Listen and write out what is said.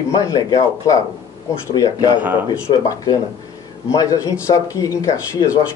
Mais legal, claro, construir a casa para a pessoa é bacana, mas a gente sabe que em Caxias, eu acho